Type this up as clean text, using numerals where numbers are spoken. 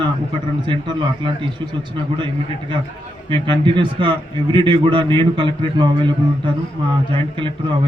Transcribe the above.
ఒకటి రెండు సెంటర్లో అట్లాంటి ఇష్యూస్ వచ్చినా కూడా ఇమీడియట్గా మేము కంటిన్యూస్గా ఎవ్రీడే కూడా నేను కలెక్టరేట్లో అవైలబుల్ ఉంటాను, మా జాయింట్ కలెక్టర్.